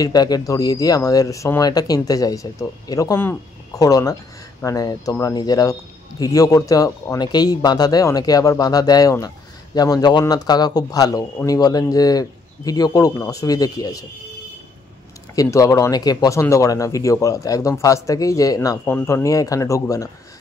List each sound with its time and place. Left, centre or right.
0.0 s speech: centre
15.3 s speech: centre